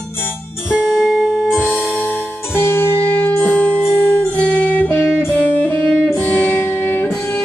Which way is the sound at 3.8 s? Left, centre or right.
Left.